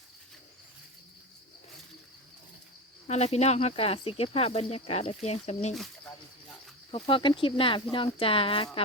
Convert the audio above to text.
เอาละพี่น้องเฮากะสิเก็บภาพบรรยากาศไว้เพียงส่ำนี้ พบกันคลิปหน้าพี่น้องจ้า